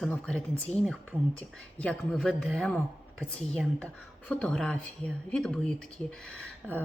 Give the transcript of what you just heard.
Установка ретенційних пунктів, як ми ведемо пацієнта, фотографія, відбитки.